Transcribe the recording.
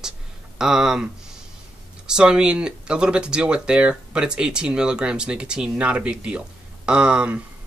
So, I mean, a little bit to deal with there, but it's 18 milligrams nicotine, not a big deal.